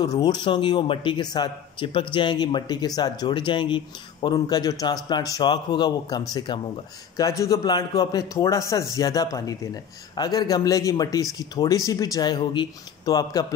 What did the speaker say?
Roots होंगी वो मिट्टी के साथ चिपक जाएंगी, मिट्टी के साथ जुड़ जाएंगी और उनका जो ट्रांसप्लांट शॉक होगा वो कम से कम होगा। काजू के प्लांट को आपने थोड़ा सा ज़्यादा पानी देना है। अगर गमले की मिट्टी इसकी थोड़ी सी भी ड्राई होगी तो आपका।